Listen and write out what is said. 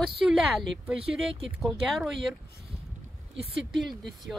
O siūleliai, pažiūrėkit, ko gero ir išsipildys jo.